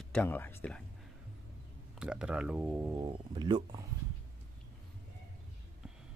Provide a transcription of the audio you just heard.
Sedang lah istilahnya, nggak terlalu beluk.